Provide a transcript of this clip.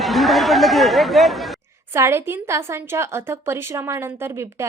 3.5 तासांच्या अथक परिश्रमानंतर बिबट्या.